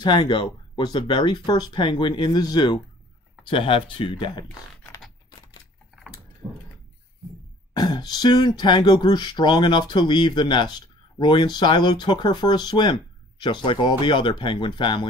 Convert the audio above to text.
Tango was the very first penguin in the zoo to have two daddies. Soon, Tango grew strong enough to leave the nest. Roy and Silo took her for a swim, just like all the other penguin family.